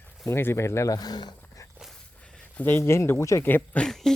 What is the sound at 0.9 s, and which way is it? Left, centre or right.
Speech, left.